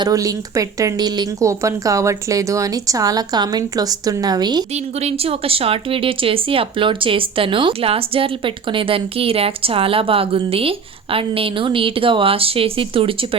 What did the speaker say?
Link పెట్టండి, link open కావట్లేదు అని చాలా కామెంట్లు వస్తున్నవి. దీని గురించి ఒక షార్ట్ వీడియో చేసి అప్లోడ్ చేస్తాను. గ్లాస్ జార్లు పెట్టుకునేదానికి ఈ ర్యాక్ చాలా బాగుంది. అండ్ నేను నీట్గా వాష్ చేసి తుడిచి.